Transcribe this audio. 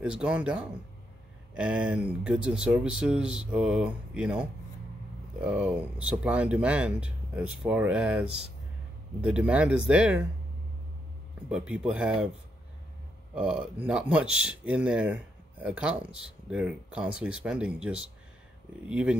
It's gone down. And goods and services, supply and demand, as far as the demand is there, but people have not much in their accounts. They're constantly spending. Just even